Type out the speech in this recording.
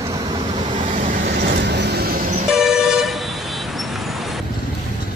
(no speech)